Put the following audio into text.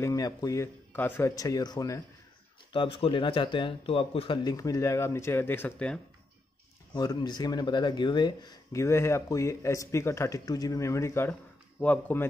में आपको ये काफ़ी अच्छा ईयरफोन है, तो आप इसको लेना चाहते हैं तो आपको इसका लिंक मिल जाएगा, आप नीचे देख सकते हैं। और जैसे कि मैंने बताया था गिव अवे है आपको ये HP का 32 GB memory card, वो आपको मैं।